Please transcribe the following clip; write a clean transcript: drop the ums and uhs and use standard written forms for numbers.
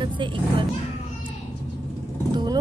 से इक्वल दोनों।